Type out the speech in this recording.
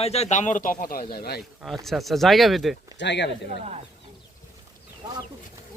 হয়ে যায়, দামেরও তফাৎ হয়ে যায় ভাই। আচ্ছা আচ্ছা, জায়গা ভেদে। জায়গা ভেদে ভাই।